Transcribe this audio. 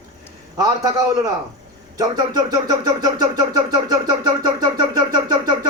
আর থাকা হলো না। চল চল চল চল চল চল চল চল চল চল চল চল চল চল চল চল চল চল চল চল চল।